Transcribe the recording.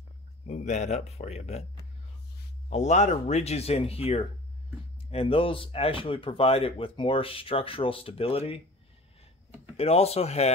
Move that up for you a bit. A lot of ridges in here, and those actually provide it with more structural stability. It also has